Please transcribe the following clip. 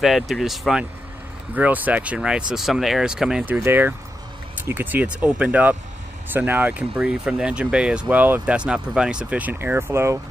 Fed through this front grill section, right? So some of the air is coming in through there. You can see it's opened up, so now it can breathe from the engine bay as well if that's not providing sufficient airflow.